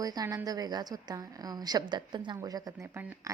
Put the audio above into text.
एक आनंद वेगळाच होता, शब्दात पण सांगू शकत नाही पण.